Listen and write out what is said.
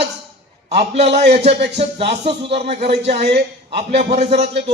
आज आपल्याला याच्यापेक्षा जास्त सुधारणा करायची आहे. आपल्या परिसरातले.